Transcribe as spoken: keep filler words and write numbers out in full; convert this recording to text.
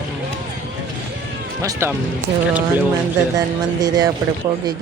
મસ્ત આમ જો હનુમાન દાદાના મંદિરે આપણે પહોંચી.